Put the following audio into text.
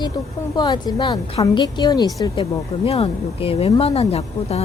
C도 풍부하지만 감기 기운이 있을 때 먹으면 이게 웬만한 약보다